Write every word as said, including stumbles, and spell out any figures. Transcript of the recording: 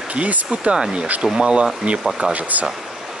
Такие испытания, что мало не покажется.